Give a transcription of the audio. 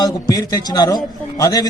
పేరు తెచ్చినారో అదే.